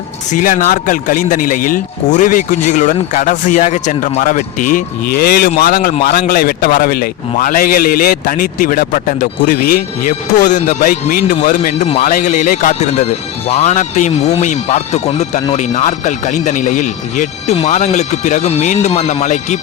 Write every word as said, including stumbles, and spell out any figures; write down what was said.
சில நாட்கள் கழிந்த நிலையில் குருவி குஞ்சுகளுடன் கடைசியாக சென்ற மரவெட்டி ஏழு மாதங்கள் மரங்களை வெட்ட வரவில்லை. மலைகளிலே தனித்து விடப்பட்ட இந்த குருவி எப்போது இந்த பைக் மீண்டும் வரும் என்று மலைகளிலே காத்திருந்தது. வானத்தையும் பூமியும் பார்த்து கொண்டு தன்னுடைய நாட்கள் கழிந்த நிலையில் எட்டு மாதங்களுக்கு பிறகு மீண்டும் அந்த மலைக்கு.